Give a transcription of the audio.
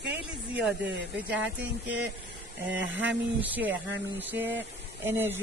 خیلی زیاده، به جهت اینکه همیشه همیشه انرژی.